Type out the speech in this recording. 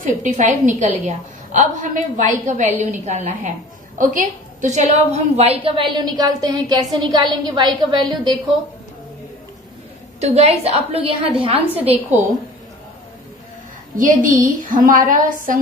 55 निकल गया। अब हमें y का वैल्यू निकालना है। ओके, तो चलो अब हम y का वैल्यू निकालते हैं। कैसे निकालेंगे y का वैल्यू, देखो। तो गाइज आप लोग यहाँ ध्यान से देखो, यदि हमारा